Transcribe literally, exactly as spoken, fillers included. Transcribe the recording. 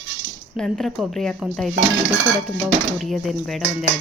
ನಂತರ ಕೊಬ್ಬರಿ ಹಾಕ್ಕೊತಾ ಇದ್ದೀನಿ. ಇದು ಕೂಡ ತುಂಬ ಹುರಿಯೋದೇನು ಬೇಡ, ಒಂದೆರಡು.